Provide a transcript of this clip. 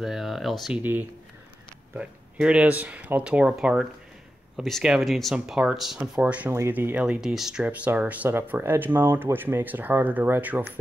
The LCD. But here it is, all tore apart. I'll be scavenging some parts. Unfortunately, the LED strips are set up for edge mount, which makes it harder to retrofit.